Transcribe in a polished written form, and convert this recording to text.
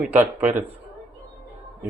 І так, перед.